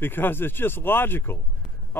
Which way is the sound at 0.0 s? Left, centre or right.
Left.